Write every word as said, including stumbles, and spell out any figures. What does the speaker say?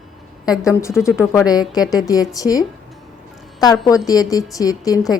একদম ছোটো ছোটো করে কেটে দিয়েছি। তারপর দিয়ে দিচ্ছি তিন থেকে।